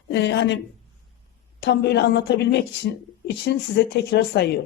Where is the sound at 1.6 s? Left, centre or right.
Left.